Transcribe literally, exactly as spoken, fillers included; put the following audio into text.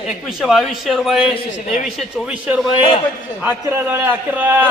एकवीसशे, बावीसशे रुपये, तेवीसशे, चोवीसशे रुपये, अकरा झाले अकरा.